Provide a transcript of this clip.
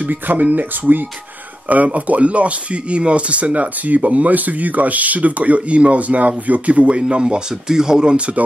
Should be coming next week. I've got last few emails to send out to you, but most of you guys should have got your emails now with your giveaway number, so do hold on to those.